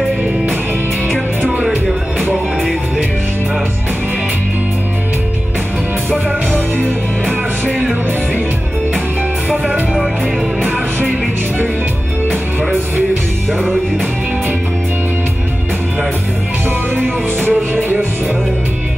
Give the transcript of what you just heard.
Которая помнит лишь нас. По дороге нашей любви, по дороге нашей мечты, по разбитой дороге, на которую все же я знаю.